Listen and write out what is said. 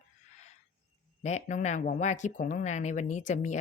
และน้องนางหวังว่าคลิปของน้องนางในวันนี้จะมี